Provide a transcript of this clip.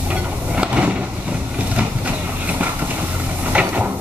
(no speech)